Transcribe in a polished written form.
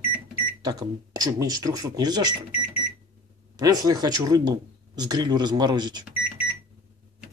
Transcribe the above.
Так, а что, меньше 300 нельзя, что ли? А если я хочу рыбу с грилю разморозить?